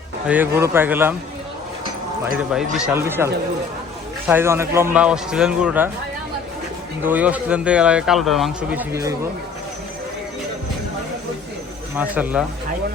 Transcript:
এই গরু পাই গেলাম। বাইরে ভাই বিশাল বিশাল সাইজ, অনেক লম্বা অস্ট্রেলিয়ান গরুটা, কিন্তু ওই অস্ট্রেলিয়ান থেকে আগে কালোটার মাংস বেশি বেরোইব মাশাল্লাহ।